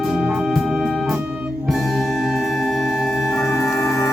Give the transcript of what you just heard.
(no speech)